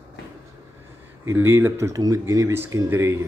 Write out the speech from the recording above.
الليلة ب 300 جنيه باسكندرية.